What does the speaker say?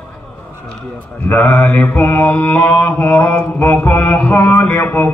ذلكم الله ربكم خالق.